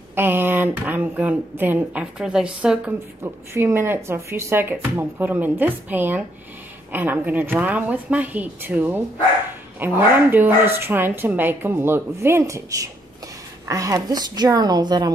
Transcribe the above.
And I'm going to, then after they soak them a few minutes or a few seconds, I'm going to put them in this pan, and I'm going to dry them with my heat tool. And what I'm doing is trying to make them look vintage. I have this journal that I'm